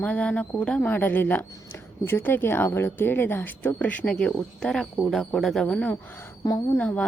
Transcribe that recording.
ಸಮಾಧಾನ ಕೂಡ ಮಾಡಲಿಲ್ಲ. ಜೊತೆಗೆ ಅವಳು ಕೇಳಿದ ಅಷ್ಟೂ ಪ್ರಶ್ನೆಗೆ ಉತ್ತರ ಕೂಡ ಕೊಡದವನು ಮೌನವಾಗಿ.